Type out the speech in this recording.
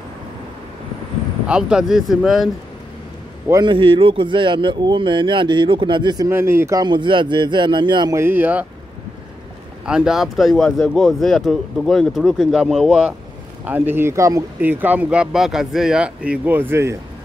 After this man, when he look there woman and he look na this man, he come there na miamwe here. And after he was go there to going to looking amwewa, and he come go back there, he go there.